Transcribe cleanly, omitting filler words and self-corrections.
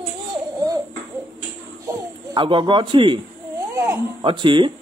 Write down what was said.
ଆଉ ଗଗ ଅଛି? ଅଛି।